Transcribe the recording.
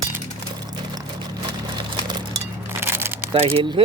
ใส่หินเพื่อ